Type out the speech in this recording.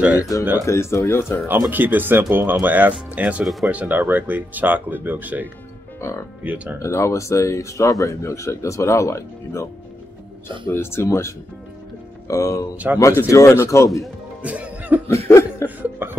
You feel me? Okay, so your turn. I'm gonna keep it simple. I'm gonna answer the question directly. Chocolate milkshake. All right. Your turn. And I would say strawberry milkshake. That's what I like. You know, chocolate is too much for me. Michael Jordan or Kobe?